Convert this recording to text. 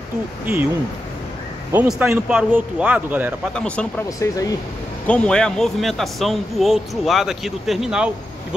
101. Vamos estar indo para o outro lado, galera, para estar mostrando para vocês aí como é a movimentação do outro lado aqui do terminal. E